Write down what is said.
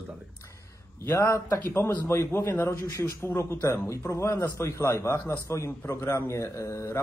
Dalej. Ja taki pomysł w mojej głowie narodził się już pół roku temu i próbowałem na swoich live'ach, na swoim programie.